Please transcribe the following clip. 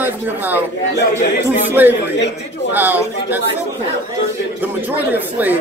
Reminds me of how, through slavery, how at some point the majority of slaves